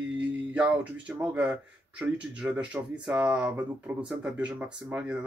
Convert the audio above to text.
I ja oczywiście mogę przeliczyć, że deszczownica według producenta bierze maksymalnie